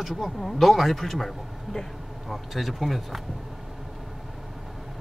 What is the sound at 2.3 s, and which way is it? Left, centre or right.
Speech, centre.